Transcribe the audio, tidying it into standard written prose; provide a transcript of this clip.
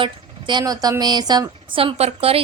તેનો તમે સંપર્ક કરી.